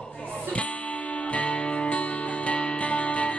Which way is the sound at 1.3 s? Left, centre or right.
Left.